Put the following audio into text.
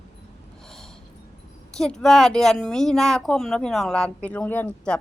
คิดว่าเดือนมีนาคมเนาะพี่น้อง หลานปิดโรงเรียนจะ